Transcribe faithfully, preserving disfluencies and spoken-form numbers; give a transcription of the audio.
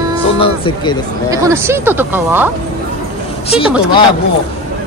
そんな設計ですね。で、このシートとかは？シートも作ったんですか？もう。